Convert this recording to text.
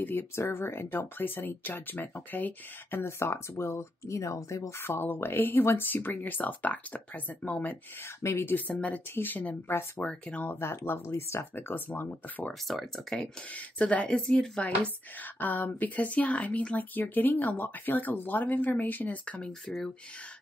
The observer and don't place any judgment, okay? And the thoughts will, you know, they will fall away once you bring yourself back to the present moment. Maybe do some meditation and breath work and all of that lovely stuff that goes along with the Four of Swords, okay? So that is the advice, because yeah, I mean, like you're getting a lot, I feel like a lot of information is coming through.